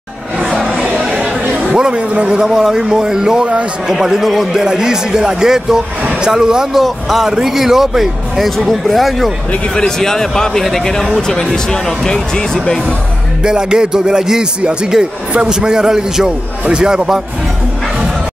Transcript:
Bueno, mi gente, nos encontramos ahora mismo en Logan's, compartiendo con De La Yeezy, De La Ghetto, saludando a Ricky López en su cumpleaños. Ricky, felicidades, papi, que te quiero mucho, bendición, ok, Yeezy, baby. De La Ghetto, De La Yeezy, así que Febush Media Reality Show. Felicidades, papá.